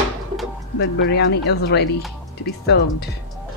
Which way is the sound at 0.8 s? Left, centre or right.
Left.